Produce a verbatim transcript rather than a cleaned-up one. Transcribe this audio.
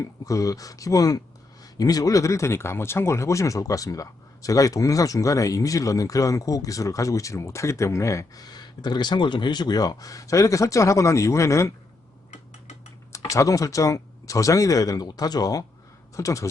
그 기본 이미지를 올려드릴 테니까 한번 참고를 해보시면 좋을 것 같습니다. 제가 이 동영상 중간에 이미지를 넣는 그런 고급 기술을 가지고 있지를 못하기 때문에 일단 그렇게 참고를 좀 해주시고요. 자, 이렇게 설정을 하고 난 이후에는 자동 설정 저장이 되어야 되는데 못하죠. 설정 저장.